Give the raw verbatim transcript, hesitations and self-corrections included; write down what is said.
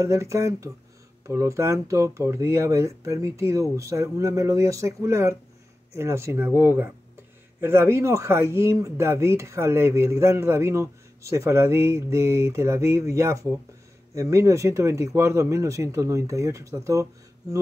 Del canto. Por lo tanto, podría haber permitido usar una melodía secular en la sinagoga. El rabino Hayim David Halevi, el gran rabino sefaradí de Tel Aviv, Yafo, en mil novecientos veinticuatro a mil novecientos noventa y ocho trató